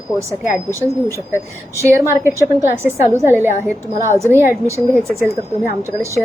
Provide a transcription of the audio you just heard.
कोर्ससाठी ॲडमिशन घेऊ शकतात. शेअर मार्केटचे पण क्लासेस चालू झालेले आहेत. तुम्हाला अजूनही ॲडमिशन घ्यायचं असेल तर तुम्ही आमच्याकडे शेअर